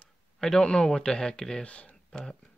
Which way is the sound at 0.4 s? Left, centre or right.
Centre.